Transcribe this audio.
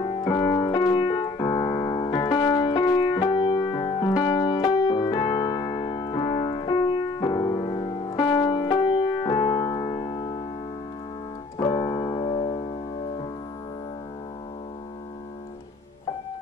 (no speech)